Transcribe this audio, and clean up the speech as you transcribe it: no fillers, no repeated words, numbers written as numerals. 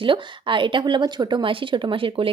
আর এটা হলো আমার ছোটো মাসি, ছোটো মাসির কোলে।